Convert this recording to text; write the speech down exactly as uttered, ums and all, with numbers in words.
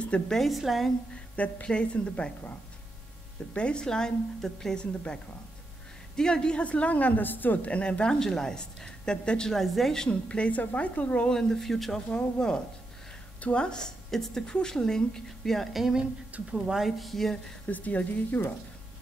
The baseline that plays in the background. The baseline that plays in the background. D L D has long understood and evangelized that digitalization plays a vital role in the future of our world. To us, it's the crucial link we are aiming to provide here with D L D Europe.